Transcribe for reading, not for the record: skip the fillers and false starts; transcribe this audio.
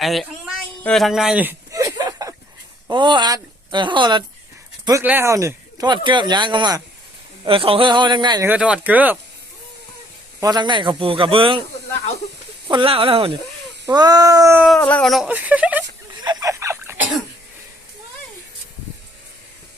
ทางใน ทางใน โอ้ อาด เฮาละปึกแล้วเฮานี่ ถอดเกิบย่างเข้ามา เขาเฮอเฮาทางใน เฮอถอดเกิบ เพราะทางในเขาปูกระเบื้อง คนลาว คนลาวแล้วเฮานี่ โอ้ ลาวเนาะ